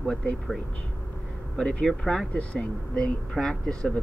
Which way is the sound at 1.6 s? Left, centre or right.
Centre.